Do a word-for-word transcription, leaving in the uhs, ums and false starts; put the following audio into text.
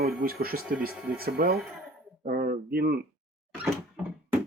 Близько шістдесят децибел. Він.